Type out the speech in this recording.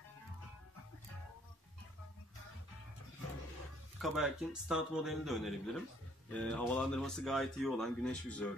Caberg'in stand modelini de önerebilirim. Havalandırması gayet iyi olan güneş vizörlü.